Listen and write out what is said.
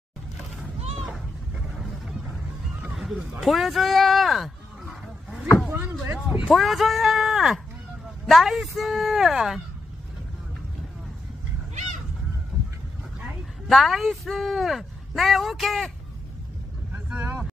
보여줘야! 보여줘야! Nice! Nice! 네, 오케이. 됐어요.